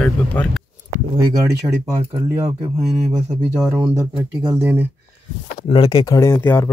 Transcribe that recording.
Side पे park. वही गाड़ी शाड़ी पार्क कर लिया आपके भाई ने। बस अभी जा रहा हूँ अंदर प्रैक्टिकल देने। लड़के खड़े हैं तैयार।